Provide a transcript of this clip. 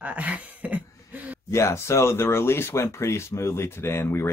Yeah, so the release went pretty smoothly today, and we were